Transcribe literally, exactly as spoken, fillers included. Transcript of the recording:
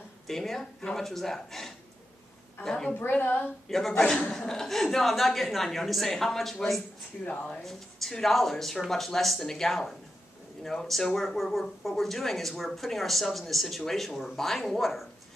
Damia? How much was that? I have a Brita. You have a Brita? No, I'm not getting on you. I'm just saying, how much was Like two dollars. two dollars for much less than a gallon? You know, so we're, we're, we're, what we're doing is we're putting ourselves in this situation where we're buying water.